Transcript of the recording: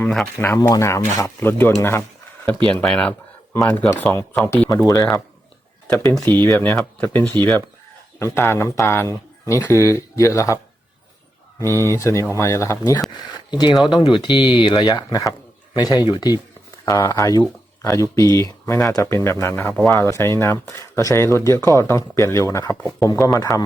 นะครับ น้ำหม้อน้ำนะครับ รถยนต์นะครับจะเปลี่ยนไปนะครับประมาณเกือบ2 ปีมาดูเลยครับ จะเป็นสีแบบนี้ครับ จะเป็นสีแบบน้ำตาลน้ำตาลนี่คือเยอะแล้วครับ มีสนิมออกมาเยอะแล้วครับ นี่จริงๆเราต้องอยู่ที่ระยะนะครับ ไม่ใช่อยู่ที่อายุปีไม่น่าจะเป็นแบบนั้นนะครับ เพราะว่าเราใช้น้ำเราใช้รถเยอะก็ต้องเปลี่ยนเร็วนะครับผมก็มาทำ